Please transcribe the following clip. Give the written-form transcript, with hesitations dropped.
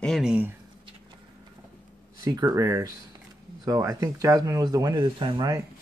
Any secret rares. So I think Jasmine was the winner this time, right?